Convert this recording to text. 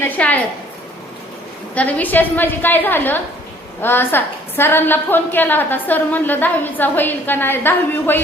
शाळेत. तर विशेष म्हणजे काय झालं, सरांना फोन केला होता. सर म्हणलं दहावीचा होईल का नाही, दहावी होईल.